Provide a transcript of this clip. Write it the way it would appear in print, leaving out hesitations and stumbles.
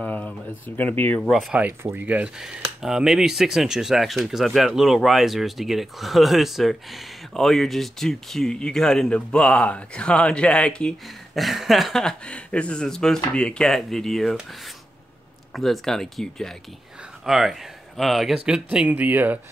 It's going to be a rough height for you guys. Maybe 6 inches actually, because I've got little risers to get it closer. Oh, you're just too cute. You got in the box, huh, Jackie? This isn't supposed to be a cat video. That's kind of cute, Jackie. All right. I guess good thing the